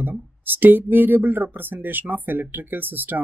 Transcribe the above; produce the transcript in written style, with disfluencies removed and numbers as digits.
State variable representation of electrical system.